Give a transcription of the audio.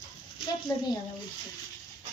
त्यातलं नाही यावं.